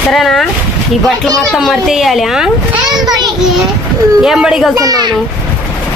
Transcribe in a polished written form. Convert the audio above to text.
సరేనా? ఈ బట్టలు మొత్తం మర్తేయాలి. ఏం బడికి వెళ్తున్నాను?